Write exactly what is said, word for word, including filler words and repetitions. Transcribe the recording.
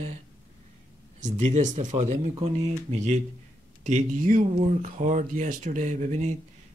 از did استفاده می‌کنید، می‌گید Did you work hard yesterday؟ ببینید.